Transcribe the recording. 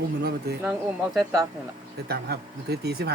อุ้มมันว่าแม่ตุ้ย นั่งอุ้มเอาใส่ตักนี่ล่ะ ใส่ตักครับ แม่ตุ้ยตี 15